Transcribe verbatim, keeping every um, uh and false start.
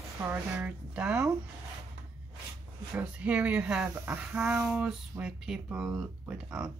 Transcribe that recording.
Further down, because here you have a house with people without.